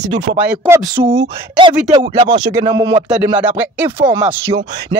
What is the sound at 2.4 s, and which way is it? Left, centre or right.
Chopping, centre.